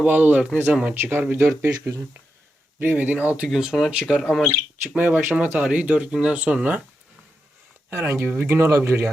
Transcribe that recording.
Bağlı olarak ne zaman çıkar? Bir 4-5 gün, bilemediğin 6 gün sonra çıkar ama çıkmaya başlama tarihi 4 günden sonra herhangi bir gün olabilir yani.